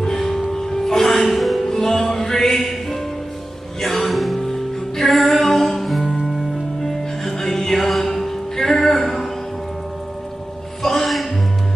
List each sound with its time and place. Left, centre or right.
0.0 s music: centre
1.0 s music: centre
1.7 s music: centre
3.8 s music: centre
10.8 s music: centre